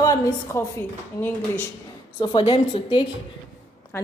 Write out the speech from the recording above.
Means coffee in English. So for them to take. And